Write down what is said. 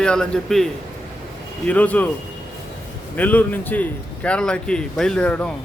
చేయాలని చెప్పి ఈరోజు నెల్లూరు నుంచి కేరళకి బయలుదేరడం.